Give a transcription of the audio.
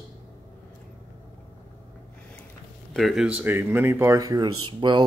There is a mini bar here as well.